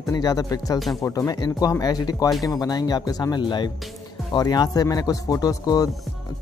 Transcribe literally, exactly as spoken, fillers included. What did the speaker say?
इतनी ज़्यादा पिक्सल्स हैं फ़ोटो में, इनको हम H D quality में बनाएंगे आपके सामने लाइव। और यहाँ से मैंने कुछ फ़ोटोज़ को।